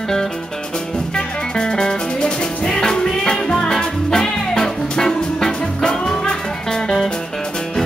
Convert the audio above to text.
If the gentleman by the nail would have gone.